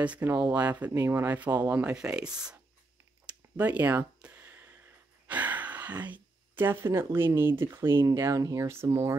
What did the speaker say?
Guys can all laugh at me when I fall on my face. But yeah, I definitely need to clean down here some more.